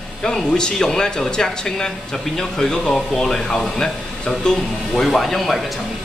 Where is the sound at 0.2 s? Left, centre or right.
Centre.